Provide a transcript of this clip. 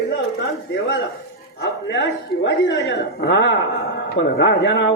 पहिला अवतार देवाला, आपल्या शिवाजी राजाला. हा, पण राजाना.